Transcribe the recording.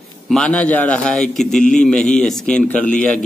माना जा रहा है कि दिल्ली में ही स्कैन कर लिया।